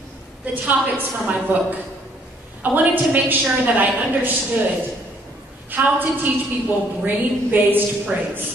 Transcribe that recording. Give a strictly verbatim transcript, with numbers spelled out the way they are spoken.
The topics for my book. I wanted to make sure that I understood how to teach people brain-based praise.